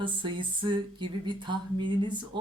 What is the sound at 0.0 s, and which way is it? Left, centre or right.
A woman's voice, centre.